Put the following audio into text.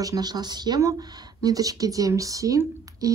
Тоже нашла схему. Ниточки DMC. И